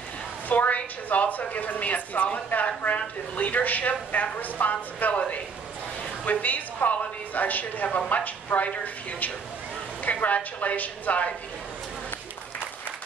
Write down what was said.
4-H has also given me a solid background in leadership and responsibility. With these qualities, I should have a much brighter future. Congratulations, Ivy.